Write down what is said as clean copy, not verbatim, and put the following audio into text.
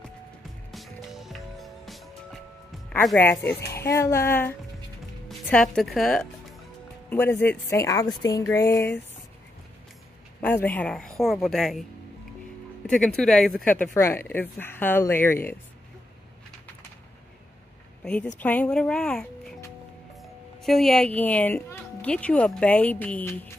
Our grass is hella tough to cut. What is it? St. Augustine grass. My husband had a horrible day. It took him 2 days to cut the front. It's hilarious. But he's just playing with a rock. So yeah, again, get you a baby.